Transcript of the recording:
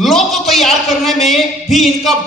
लोग को तैयार करने में भी इनका।